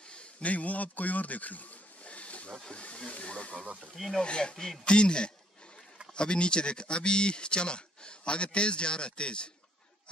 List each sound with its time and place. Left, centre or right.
0.4 s speech: left
3.9 s speech: centre
4.2 s speech: left